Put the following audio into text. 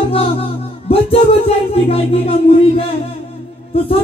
बच्चा बच्चा इनकी गायकी का मुरीद है। तो सब।